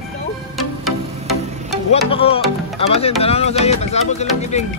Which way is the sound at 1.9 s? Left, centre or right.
Centre.